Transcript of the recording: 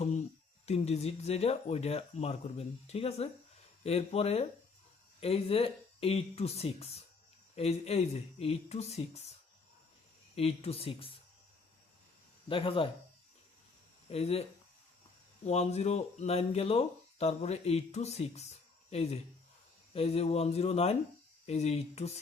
তিন ডিজিট যেটা, ওইটা মার্ক করবেন, ঠিক আছে? এরপরে এই যে 826, এই যে 826, 826 দেখা যায়। এই যে 109 গেল, তারপরে 826, এই যে 109, এই যে 826।